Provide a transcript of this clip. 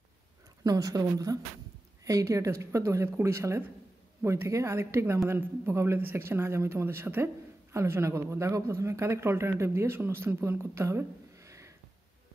নমস্কার বন্ধুরা, এইটিআর test paper 2020 সালের বই থেকে আরেকটি grammar and vocabulary section আজ আমি তোমাদের সাথে আলোচনা করব। দেখো, প্রথমে কারেক্ট অল্টারনেটিভ দিয়ে শূন্যস্থান পূরণ করতে হবে।